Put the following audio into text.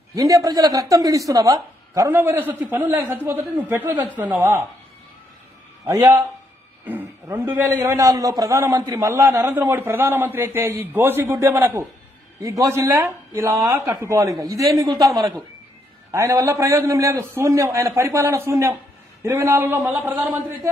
India ప్రజలకు రక్తం పీడిస్తున్నావా? Corona virus వచ్చి పనులు లేక చచ్చిపోతుంటే నువ్వు పెట్రోల్ పెంచుతున్నావా? అయ్యా, 2024లో ప్రధానమంత్రి మళ్ళా నరేంద్ర మోడీ ప్రధానమంత్రి అయితే ఈ గోసి గుడ్డే మనకు, ఈ గోసిల్లా ఇలా కట్టుకోవాలి. ఇంకా ఇదే మిగులుతారు మనకు. ఆయన వల్ల ప్రయోజనం లేదు, శూన్యం. ఆయన పరిపాలన శూన్యం. 24లో మళ్ళా ప్రధానమంత్రి అయితే.